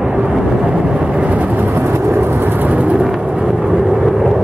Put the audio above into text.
(no speech)